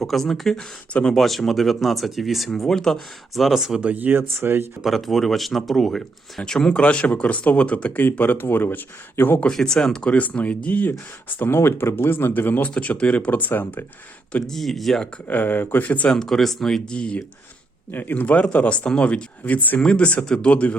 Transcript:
Показники. Це ми бачимо 19,8 вольта. Зараз видає цей перетворювач напруги. Чому краще використовувати такий перетворювач? Його коефіцієнт корисної дії становить приблизно 94%. Тоді як коефіцієнт корисної дії інвертора становить від 70 до